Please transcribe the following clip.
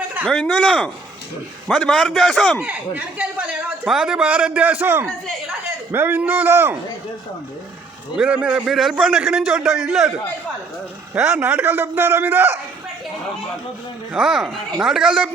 మేము హిందువులం, మాది భారతదేశం, మాది భారతదేశం, మేము హిందువులం. మీరు మీరు మీరు వెళ్ళిపోండి ఇక్కడి నుంచి. ఇది లేదు. ఏ నాటకాలు చెప్తున్నారా మీరు? నాటకాలు.